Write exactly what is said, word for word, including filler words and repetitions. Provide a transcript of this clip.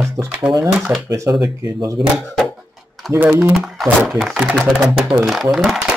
Estos Covenants, a pesar de que los Grunts, digo, ahí como que sí te saca un poco del cuadro.